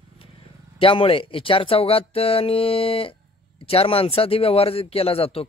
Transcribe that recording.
त्यामुळे चार चौघात आणि चार माणसातही व्यवहार केला जातो.